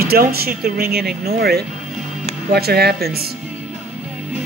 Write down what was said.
Don't shoot the ring and ignore it, watch what happens.